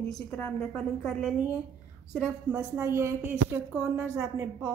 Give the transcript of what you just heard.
इसी तरह हमने फिलिंग कर लेनी है। सिर्फ मसला ये है कि इसके कॉर्नर्स आपने बहुत।